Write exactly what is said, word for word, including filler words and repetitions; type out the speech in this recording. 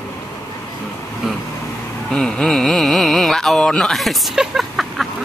Hmm. Hmm, hmm, hmm, hmm, hmm, lah ono.